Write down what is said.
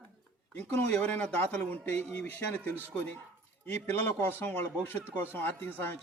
ఇంకనూ ఎవరైనా దాతలు ఉంటే ఈ విషయాన్ని తెలుసుకొని ఈ పిల్లల కోసం, వాళ్ళ భవిష్యత్తు కోసం ఆర్థిక సహాయం.